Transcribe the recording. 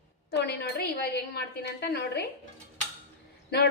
ತೊಗೊಂಡಿ ನೋಡ್ರಿ, ಇವಾಗ ಹೆಂಗೆ ಮಾಡ್ತೀನಿ ಅಂತ ನೋಡ್ರಿ.